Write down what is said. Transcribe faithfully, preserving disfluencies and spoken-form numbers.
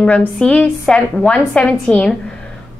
Room C one seventeen.